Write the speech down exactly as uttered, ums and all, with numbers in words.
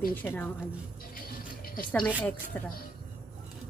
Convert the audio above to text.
Din siya ng ano. Basta may extra.